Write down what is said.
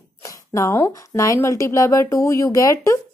Now 9 multiplied by 2, you get